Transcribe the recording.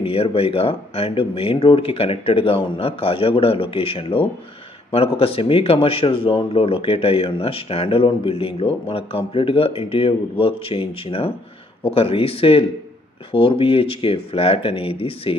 Near బైగా and main రోడ్కి కనెక్టెడ్గా ఉన్న ఖాజాగూడ లొకేషన్లో మనకు ఒక సెమీ కమర్షియల్ జోన్లో లొకేట్ అయ్యి ఉన్న స్టాండ్ అలోన్ బిల్డింగ్లో మనకు కంప్లీట్గా interior wood work చేయించిన ఒక resale 4 BHK flat అనేది సేల్.